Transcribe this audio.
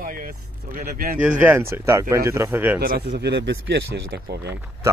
Jest o wiele więcej. Jest więcej, tak, będzie trochę więcej. Teraz jest o wiele bezpiecznie, że tak powiem.